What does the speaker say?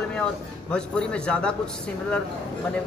में और भोजपुरी में ज़्यादा कुछ सिमिलर माने।